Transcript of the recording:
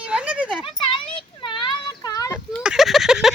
என்னது இது?